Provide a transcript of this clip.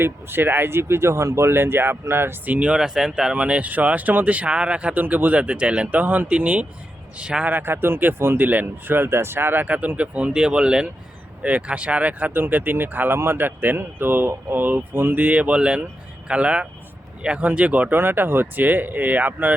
পুলিশের আইজিপি যখন বললেন যে আপনার সিনিয়র আছেন, তার মানে স্বরাষ্ট্রমন্ত্রী সাহারা খাতুনকে বোঝাতে চাইলেন, তখন তিনি সাহারা খাতুনকে ফোন দিলেন। সোহেল তাজ সাহারা খাতুনকে ফোন দিয়ে বললেন, সাহারা খাতুনকে তিনি খালাম্মা ডাকতেন, তো ও ফোন দিয়ে বললেন, খালা এখন যে ঘটনাটা হচ্ছে আপনারা।